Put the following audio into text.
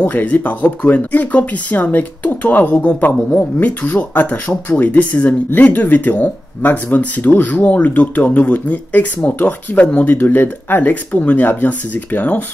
Réalisé par Rob Cohen. Il campe ici un mec tantôt arrogant par moments, mais toujours attachant pour aider ses amis. Les deux vétérans, Max von Sydow jouant le docteur Novotny, ex-mentor qui va demander de l'aide à Alex pour mener à bien ses expériences.